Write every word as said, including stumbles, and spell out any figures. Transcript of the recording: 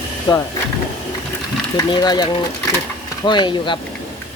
ก็ ชุดนี้ก็ยังติดห้อยอยู่กับ